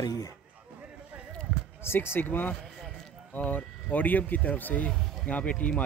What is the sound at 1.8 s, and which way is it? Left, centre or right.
Speech, left.